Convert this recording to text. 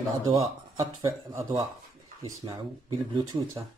الأضواء، أطفئ الأضواء، يسمعوا بالبلوتوث.